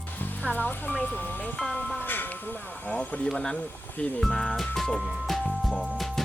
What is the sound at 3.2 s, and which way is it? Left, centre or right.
Speech, centre.